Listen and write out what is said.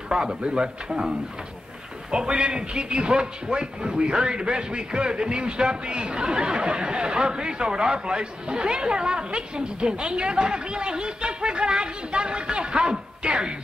Probably left town. Hope we didn't keep you folks waiting. We hurried the best we could. Didn't even stop to eat. Our piece over at our place. Granny got a lot of fixing to do. And you're going to feel a heap different when I get done with you. How dare you